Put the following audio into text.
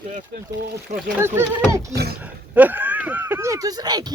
To jak ten to obszar, To jest rekin. Nie, to jest rekin.